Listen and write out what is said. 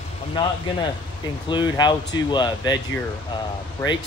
I'm not gonna include how to bed your brakes.